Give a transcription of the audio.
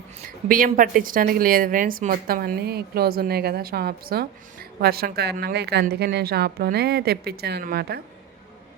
బియ్యం పట్టించడానికి లేదు ఫ్రెండ్స్, మొత్తం అన్నీ క్లోజ్ ఉన్నాయి కదా షాప్స్ వర్షం కారణంగా. ఇక అందుకే నేను షాప్లోనే తెప్పించాను అనమాట.